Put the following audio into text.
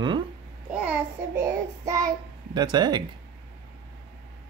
Yeah, it's inside. That's egg.